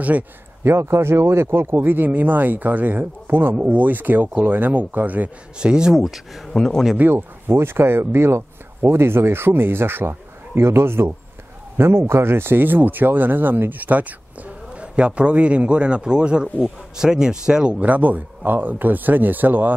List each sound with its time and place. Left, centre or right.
0.7 s speech: right
5.6 s speech: centre
7.1 s speech: right
14.8 s a man's voice: right
17.7 s speech: right